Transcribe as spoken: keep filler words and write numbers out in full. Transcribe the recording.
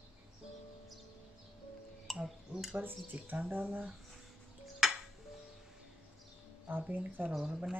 अब ऊपर से चिकन डाला। अब इनका रोल बना।